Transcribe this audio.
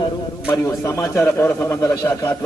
మరియు సమాచార పౌర సంబంధాల శాఖ.